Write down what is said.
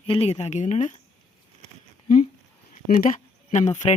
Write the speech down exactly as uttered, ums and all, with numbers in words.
ಎಲ್ಲಿಗೆ ತಾಗಿದೆ ನೋಡ. ಹ್ಞೂ ನಿದ ನಮ್ಮ ಫ್ರೆಂಡ್.